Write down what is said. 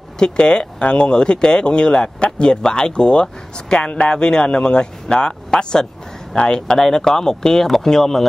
Thiết kế, ngôn ngữ thiết kế cũng như là cách dệt vải của Scandinavian nè mọi người. Đó, Passion. Đây, ở đây nó có một cái bọc nhôm mọi người.